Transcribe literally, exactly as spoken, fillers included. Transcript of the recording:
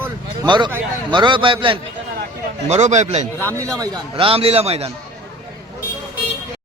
मरो Marol pipeline, Marol pipeline. Ramlila Maidan. Ramlila Maidan.